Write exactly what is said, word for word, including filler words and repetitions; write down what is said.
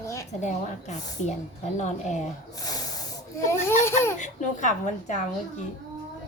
แสดงว่าอากาศเปลี่ยนแล้วนอนแอร์ หนูขับมันจามเมื่อกี้